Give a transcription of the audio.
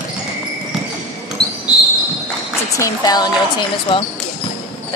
It's a team foul on your team as well. Yeah.